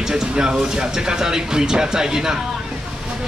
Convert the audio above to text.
这真正好食，这较早你开车载囡仔。